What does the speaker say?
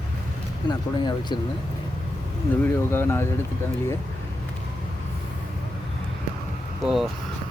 நான் துணையாக வச்சுருந்தேன். இந்த வீடியோவுக்காக நான் அதை எடுத்துட்டேன் வெளியே. இப்போது.